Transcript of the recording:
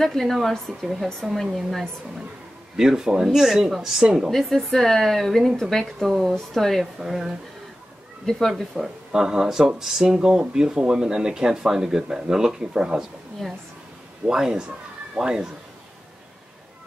Exactly in our city we have so many nice women. Beautiful and Beautiful. Single. This is we need to back to story for before. So single, beautiful women, and they can't find a good man. They're looking for a husband. Yes. Why is it? Why is it?